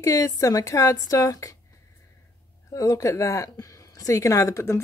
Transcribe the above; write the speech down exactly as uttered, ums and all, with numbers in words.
Some are cardstock. Look at that. So you can either put them